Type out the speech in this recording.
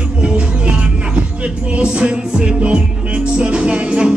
Oakland, the crossing sit down Mexican.